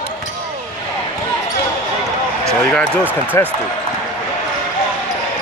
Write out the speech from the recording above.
So all you gotta do is contest it.